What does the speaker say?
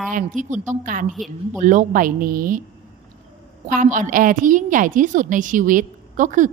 งที่คุณต้องการเห็นบนโลกใบนี้ ความอ่อนแอที่ยิ่งใหญ่ที่สุดในชีวิตก็คือ